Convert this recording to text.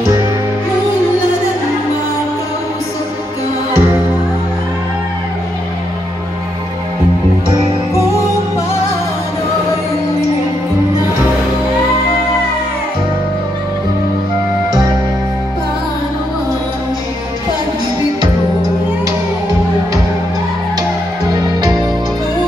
Mula nang makausap ka, kung paano'y limot ko na, paano ang pag-ibig ko?